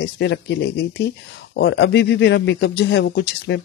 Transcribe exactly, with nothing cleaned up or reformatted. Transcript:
इसमें रख के ले गई थी और अभी भी मेरा मेकअप जो है वो कुछ इसमें।